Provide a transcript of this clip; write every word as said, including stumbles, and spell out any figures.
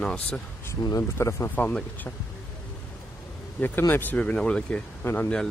Binası. Şimdi bunun öbür tarafına falan da geçeceğim. Yakın hepsi birbirine buradaki önemli yerler.